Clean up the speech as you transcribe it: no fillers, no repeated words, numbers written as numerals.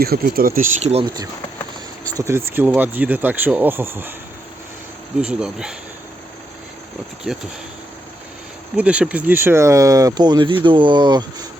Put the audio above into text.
Їхав 1500 кілометрів. 130 кВт їде, так що охо-хо. Дуже добре. Отаке то. Буде ще пізніше повне відео.